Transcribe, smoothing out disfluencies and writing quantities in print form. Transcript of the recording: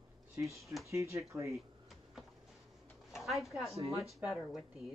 So you strategically. I've gotten much better with these.